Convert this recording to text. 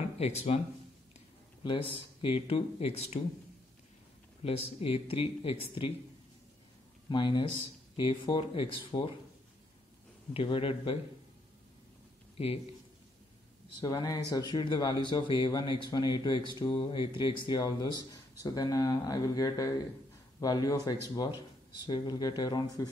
X1 plus a2 x2 plus a3 x3 minus a4 x4 divided by a. So when I substitute the values of a1, x1, a2, x2, a3, x3, all those, so then I will get a value of x bar. So you will get around